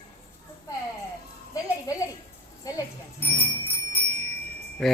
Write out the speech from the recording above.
Super. வெள்ளடி வெள்ளடி வெள்ளடி.